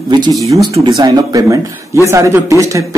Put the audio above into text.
Which is used to design of pavement. ये सारे जो टेस्ट है।